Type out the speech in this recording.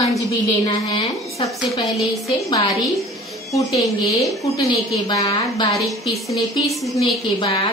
Sponge भी लेना है। सबसे पहले इसे बारीक कूटेंगे। कूटने के बाद बारीक पीसने के बाद।